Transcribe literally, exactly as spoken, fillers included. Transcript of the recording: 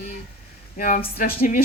Miałam strasznie.